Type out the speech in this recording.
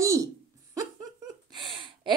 Ні.